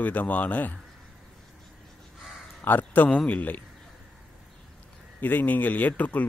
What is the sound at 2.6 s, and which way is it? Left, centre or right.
Speech, left.